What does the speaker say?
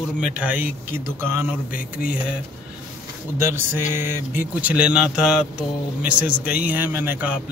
मिठाई की दुकान और बेकरी है, उधर से भी कुछ लेना था तो मिसेस गई हैं, मैंने कहा आप।